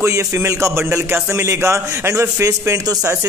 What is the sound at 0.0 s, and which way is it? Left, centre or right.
A man's voice, right.